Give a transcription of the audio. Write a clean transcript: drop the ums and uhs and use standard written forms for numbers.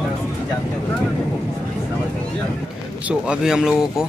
सो अभी हम लोगों को।